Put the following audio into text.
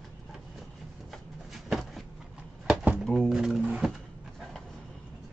Boom.